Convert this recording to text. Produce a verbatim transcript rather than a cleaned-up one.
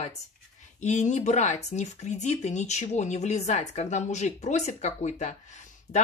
И не брать ни в кредиты, ничего не влезать, когда мужик просит какой-то, да,